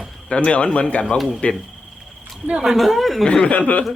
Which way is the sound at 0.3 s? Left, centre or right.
Left.